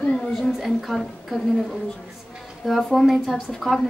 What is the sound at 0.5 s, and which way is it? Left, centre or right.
Speech, centre.